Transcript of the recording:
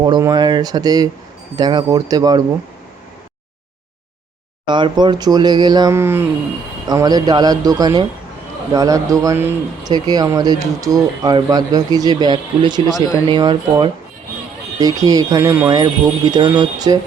বড় মায়ের সাথে দেখা করতে পারবো। তারপর চলে গেলাম আমাদের ডালার দোকানে। ডালার দোকান থেকে আমাদের জুতো আর বাদবাকি যে ব্যাগগুলো ছিল সেটা নেওয়ার পর দেখি এখানে মায়ের ভোগ বিতরণ হচ্ছে।